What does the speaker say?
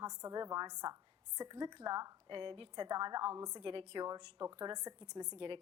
Hastalığı varsa sıklıkla bir tedavi alması gerekiyor, doktora sık gitmesi gerekiyor.